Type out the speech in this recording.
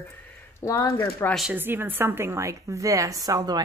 Longer brushes, even something like this, although